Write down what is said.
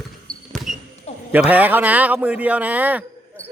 อย่าแพ้เขานะเขามือเดียวนะ